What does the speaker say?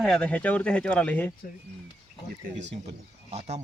आहे आता ह्याच्यावर ते ह्याच्यावर आले हे. हे सिम्पल आता.